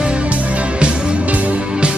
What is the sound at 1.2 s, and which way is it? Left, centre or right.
Music, right.